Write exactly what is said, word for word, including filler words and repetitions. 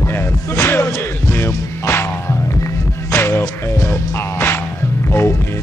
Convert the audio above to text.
S. The millions. M I L L I O N.